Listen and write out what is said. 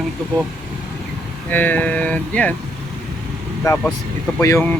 Tubo. And yan. Tapos ito po yung